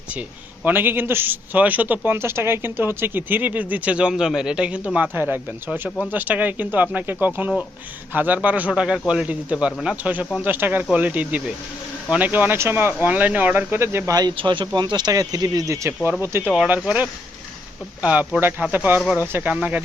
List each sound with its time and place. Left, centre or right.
0.2 s a man's voice: right
5.1 s a man's voice: right
14.1 s speech: right
14.3 s speech: right
15.1 s speech: right
16.5 s a man's voice: centre